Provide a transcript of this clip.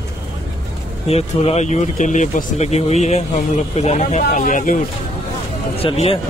ये थुरायूर के लिए बस लगी हुई है, हम लोग को जाना है अलियालूर। तो चलिए।